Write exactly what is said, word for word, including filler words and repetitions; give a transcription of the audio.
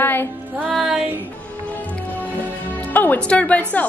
Bye. Bye. Oh, it started by itself.